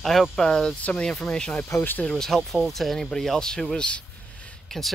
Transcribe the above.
I hope some of the information I posted was helpful to anybody else who was considering.